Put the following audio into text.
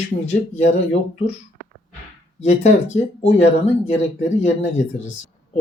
İyileşmeyecek yara yoktur. Yeter ki o yaranın gerekleri yerine getirilsin.